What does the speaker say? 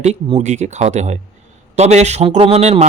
মুরগিকে খাওয়াতে হয়। তবে সংক্রমণের